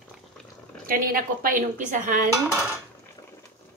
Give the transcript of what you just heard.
Kanina ko pa inumpisahan.